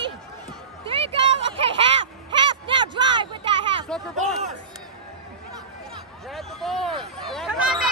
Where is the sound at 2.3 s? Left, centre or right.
Centre.